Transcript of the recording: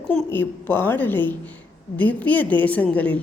இப்பாடலை திவ்ய தேசங்களில்.